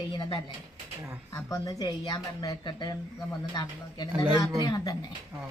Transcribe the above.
ചെയ്യണതല്ലേ. അപ്പൊ ഒന്ന് ചെയ്യാൻ പറഞ്ഞു വെക്കട്ടെ, ഒന്ന് നടന്നു നോക്കിയാൽ ഇന്നലെ രാത്രി അങ്ങനെ തന്നെ.